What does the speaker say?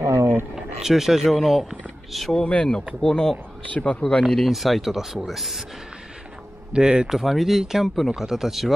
駐車場の正面のここの芝生が二輪サイトだそうです。で、ファミリーキャンプの方たちは、